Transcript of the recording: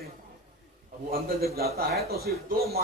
अब वो अंदर जब जाता है तो सिर्फ दो।